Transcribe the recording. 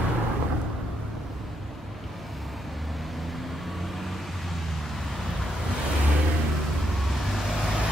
(no speech)